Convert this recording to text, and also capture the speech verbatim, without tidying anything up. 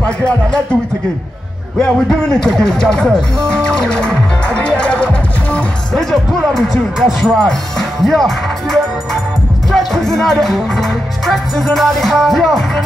Agrada, let's do it again. Yeah, we're doing it again, Johnson. D J, pull up the tune. That's right. Yeah. Stretches in the. Stretches in the Yeah.